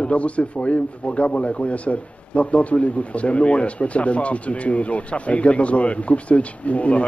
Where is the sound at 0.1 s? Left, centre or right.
Left.